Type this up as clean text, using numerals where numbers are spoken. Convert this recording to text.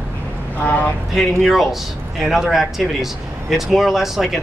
Painting murals and other activities. It's more or less like an